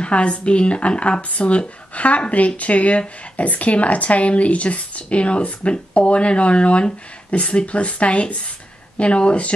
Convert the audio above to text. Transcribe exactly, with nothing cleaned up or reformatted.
Has been an absolute heartbreak to you. It's came at a time that you just, you know, it's been on and on and on, the sleepless nights, you know, it's just.